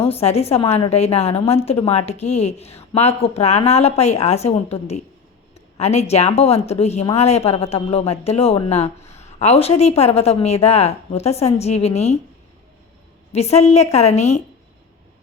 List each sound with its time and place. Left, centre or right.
0.0 s a woman's voice: left
13.3 s a woman's voice: left